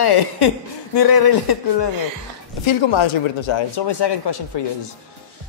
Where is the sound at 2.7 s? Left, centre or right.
Left.